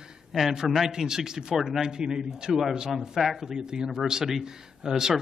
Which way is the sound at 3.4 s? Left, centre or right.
Centre.